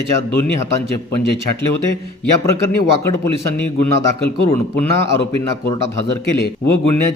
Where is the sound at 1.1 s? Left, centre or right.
Left.